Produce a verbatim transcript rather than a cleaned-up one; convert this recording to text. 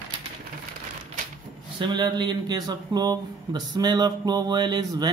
Similarly, in case of clove, the smell of clove oil is